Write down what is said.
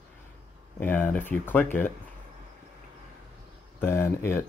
And if you click it, then it